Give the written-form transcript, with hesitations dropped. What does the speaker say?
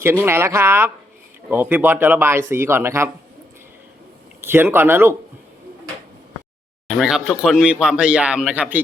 เขียนที่ไหนแล้วครับ โอ้พี่บอสจะระบายสีก่อนนะครับ เขียนก่อนนะลูก เห็นไหมครับ ทุกคนมีความพยายามนะครับที่